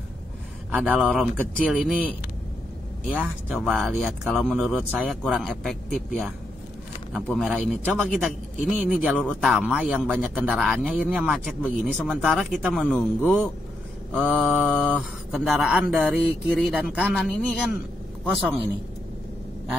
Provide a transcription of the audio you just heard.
Ada lorong kecil ini ya, coba lihat. Kalau menurut saya kurang efektif ya lampu merah ini. Coba kita, ini jalur utama yang banyak kendaraannya, akhirnya macet begini. Sementara kita menunggu kendaraan dari kiri dan kanan ini kan kosong ini. Nah,